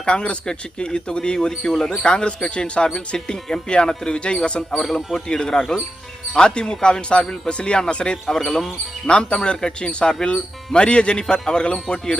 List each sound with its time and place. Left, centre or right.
0.0 s speech: left
4.7 s speech: centre; by 8.2 s left
8.3 s speech: centre
9.0 s speech: left